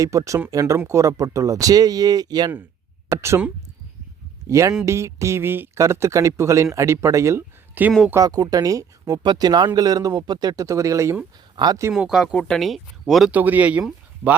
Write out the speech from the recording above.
கைப்பற்றும் என்றும் கூறப்பட்டுள்ளது. JAN மற்றும் NDTV கருத்து கணிப்புகளின் அடிப்படையில் திமுக கூட்டணி 34-லிருந்து 38 தொகுதிகளையும், அதிமுக கூட்டணி ஒரு தொகுதியையும்,